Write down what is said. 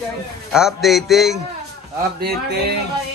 Updating. Updating.